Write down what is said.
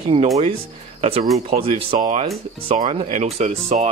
Noise, that's a real positive sign, and also the size.